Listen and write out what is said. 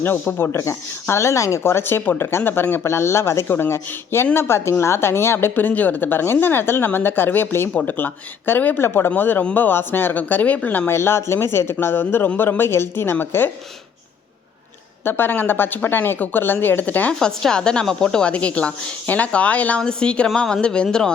கொஞ்சம் உப்பு போட்டிருக்கேன். அதனால் நான் இங்கே குறைச்சே போட்டிருக்கேன். இந்த பாருங்கள், இப்போ நல்லா வதக்கி விடுங்க. எண்ணெய் பார்த்தீங்கன்னா தனியாக அப்படியே பிரிஞ்சு வருது பாருங்கள். இந்த நேரத்தில் நம்ம இந்த கருவேப்பிலையும் போட்டுக்கலாம். கருவேப்பிலை போடும்போது ரொம்ப வாசனையாக இருக்கும். கருவேப்பிலை நம்ம எல்லாத்துலேயுமே சேர்த்துக்கணும். அது வந்து ரொம்ப ரொம்ப ஹெல்த்தி நமக்கு. இதை பாருங்கள், அந்த பச்சை பட்டாணியை குக்கர்லேருந்து எடுத்துட்டேன். ஃபஸ்ட்டு அதை நம்ம போட்டு வதக்கிக்கலாம். ஏன்னா காயெல்லாம் வந்து சீக்கிரமாக வந்து வெந்துடும்.